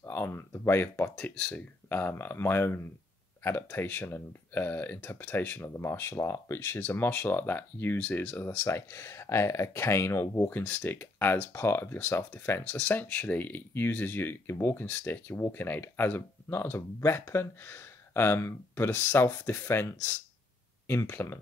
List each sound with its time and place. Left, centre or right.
0.0 s speech: left
10.5 s speech: left
12.6 s speech: left